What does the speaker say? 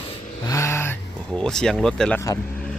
อ้ายโอ้โห เสียงรถแต่ละคัน